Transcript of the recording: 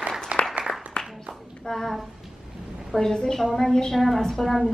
و با اجازه شما من یه شعرم از خودم.